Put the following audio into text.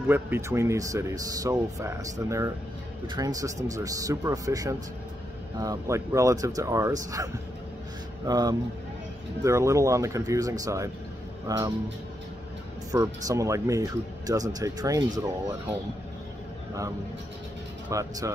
Whip between these cities so fast, and the train systems are super efficient, like relative to ours. They're a little on the confusing side for someone like me who doesn't take trains at all at home. But